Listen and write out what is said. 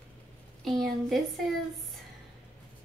And this is